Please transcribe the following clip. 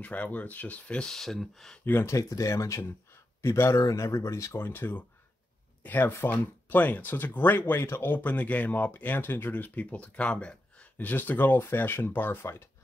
Traveller. It's just fists, and you're going to take the damage and be better, and everybody's going to have fun playing it. So it's a great way to open the game up and to introduce people to combat. It's just a good old-fashioned bar fight.